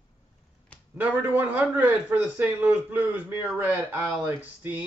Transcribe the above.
Number to 100 for the St. Louis Blues, mirror red, Alex Steen.